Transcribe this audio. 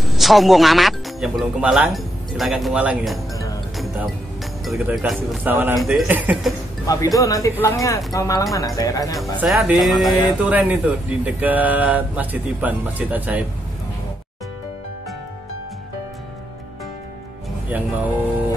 Sombong amat. Yang belum ke Malang, silakan ke Malang ya. Kita berkreasi bersama nanti. Pak Bido nanti pulangnya ke Malang mana? Daerahnya apa? Saya di Turen itu, di dekat Masjid Iban, Masjid Ajaib. Yang mau